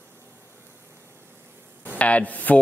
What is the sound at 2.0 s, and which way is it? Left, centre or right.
Speech, left.